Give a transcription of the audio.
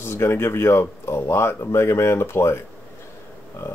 This is going to give you a lot of Mega Man to play.